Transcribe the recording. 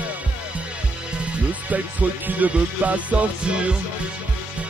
Le spectre qui ne veut pas sortir.